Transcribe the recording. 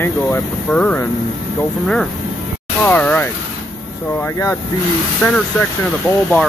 Angle I prefer and go from there. Alright, so I got the center section of the Bullbar